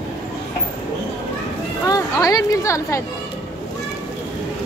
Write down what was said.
होइन, मिल्छ होला सायद।